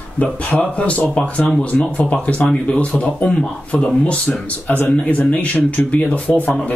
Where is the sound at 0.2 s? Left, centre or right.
Left.